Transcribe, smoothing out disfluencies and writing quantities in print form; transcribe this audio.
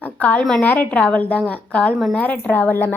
1/4 மணி நேரம் ட்ராவல் தாங்க. 1/4 மணி நேரம் ட்ராவலில்.